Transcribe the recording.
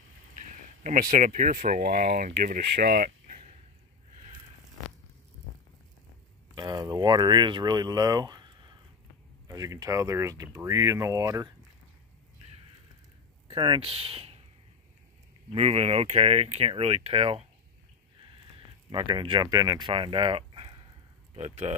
I'm gonna sit up here for a while and give it a shot. The water is really low. As you can tell, there is debris in the water. Current's moving okay. Can't really tell. I'm not gonna jump in and find out. But